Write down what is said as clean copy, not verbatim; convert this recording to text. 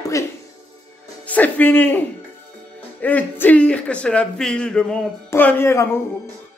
Pris. C'est fini. Et dire que c'est la ville de mon premier amour.